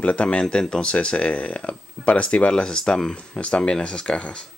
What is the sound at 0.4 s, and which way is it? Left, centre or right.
Speech, left.